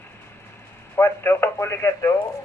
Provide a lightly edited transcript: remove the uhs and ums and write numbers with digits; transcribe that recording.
Kwadto, pag-uli kadto,